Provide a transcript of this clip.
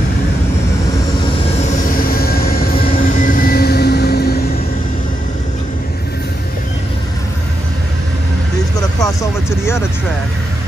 He's going to cross over to the other track.